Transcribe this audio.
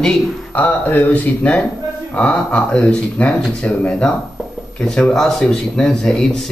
عندي AE أس 2، AE أس 2 تتساوي ماذا؟ كتساوي AC أس 2 زائد.